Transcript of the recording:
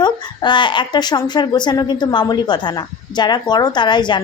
একটা সংসার গোছানো কিন্তু মামুলি কথা না, যারা করো তারাই জানো।